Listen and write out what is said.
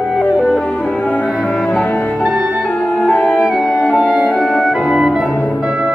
(no speech)